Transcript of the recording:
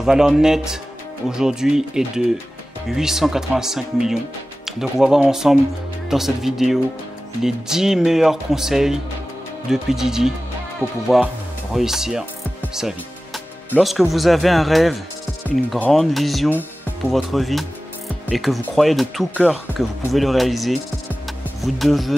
Valeur nette aujourd'hui est de 885 millions. Donc on va voir ensemble dans cette vidéo les 10 meilleurs conseils de P. Diddy pour pouvoir réussir sa vie. Lorsque vous avez un rêve, une grande vision pour votre vie et que vous croyez de tout cœur que vous pouvez le réaliser, vous devez